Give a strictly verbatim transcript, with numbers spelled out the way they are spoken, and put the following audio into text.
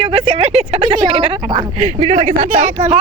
করছি আমরা ভিডিওটাকে ছাড়তাম।